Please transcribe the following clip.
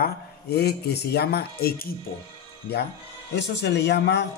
Es que se llama equipo, ¿ya? Eso se le llama.